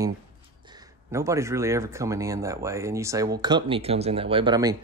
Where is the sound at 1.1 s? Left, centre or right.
Centre.